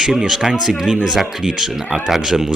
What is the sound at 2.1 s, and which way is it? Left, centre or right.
Speech, centre.